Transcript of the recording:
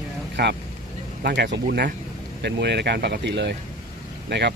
ครับ ร่างกายสมบูรณ์นะ เป็นมวยในรายการปกติเลย นะครับ